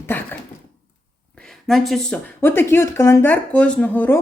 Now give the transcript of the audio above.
Так. Значить, що? Отакий от календар кожного року.